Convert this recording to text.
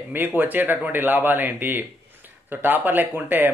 మీకు వచ్చేటటువంటి లాభాలు ఏంటి? సో టాపర్ లెక్క ఉంటే.